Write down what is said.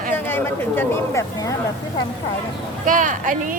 ยังไงมันถึงจะนิ่มแบบเนี้ยแบบที่ทำขายเนี่ย ก็อันนี้